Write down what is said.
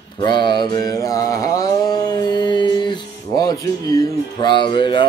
Private eyes watching you, private.